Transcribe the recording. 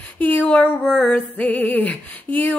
You are worthy. You